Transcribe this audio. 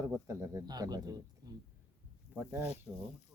ಗೊತ್ತಲ್ಲ, red colour ಇರುತ್ತೆ. Potash.